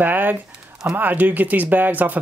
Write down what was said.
Bag. I do get these bags off of